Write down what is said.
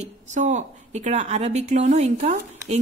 so ఇక్కడ Arabic లోను ఇంకా